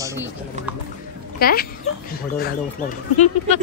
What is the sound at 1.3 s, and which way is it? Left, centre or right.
Speech, left.